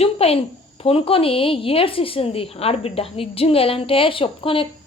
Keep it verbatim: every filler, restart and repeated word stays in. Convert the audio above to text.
పైన పొనుకొని ఏడ్చేసింది ఆడబిడ్డ. నిజంగా ఎలా అంటే చెప్పుకొనే.